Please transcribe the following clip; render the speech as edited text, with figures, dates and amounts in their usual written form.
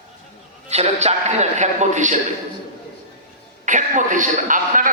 সেটা চাকরি না, খেদমত হিসেবে, খেদমত হিসেবে। আপনারা।